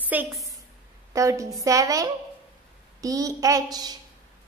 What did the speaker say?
6 37 TH.